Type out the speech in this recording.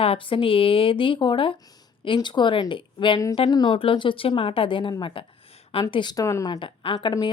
Option ఏది కూడా ఎంచుకోరండి. వెంటనే నోట్లోంచి వచ్చే మాట అదేనమాట. అంత ఇష్టం అనమాట. అక్కడ.